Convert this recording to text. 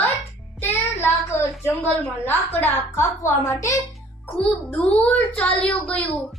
તે જંગલમાં લાકડા કાપવા માટે ખૂબ દૂર ચાલ્યું ગયું.